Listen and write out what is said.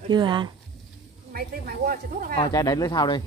Chưa hả? Mày qua xịt thuốc. Thôi chạy để lưới sau đi.